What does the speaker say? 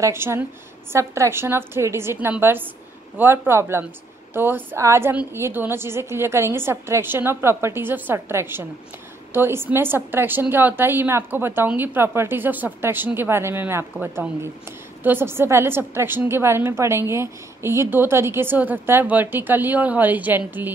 Subtraction of 3 digit numbers, word problems. तो आज हम ये दोनों चीज़ें क्लियर करेंगे, सब्ट्रैक्शन और properties of subtraction. तो इसमें सब्ट्रैक्शन क्या होता है ये मैं आपको बताऊंगी, properties of subtraction के बारे में मैं आपको बताऊंगी। तो सबसे पहले सब्ट्रैक्शन के बारे में पढ़ेंगे। ये दो तरीके से हो सकता है, वर्टिकली और हॉरिजेंटली।